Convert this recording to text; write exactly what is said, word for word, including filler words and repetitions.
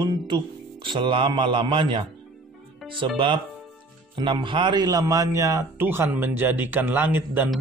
Untuk selama-lamanya. Sebab enam hari lamanya Tuhan menjadikan langit dan